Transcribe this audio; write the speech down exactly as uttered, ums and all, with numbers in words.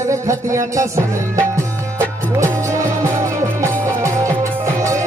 खतिया का सनैबा।